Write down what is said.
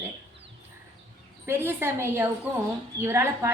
பெரியசாமி ஐயாவுக்கும் இவரால்.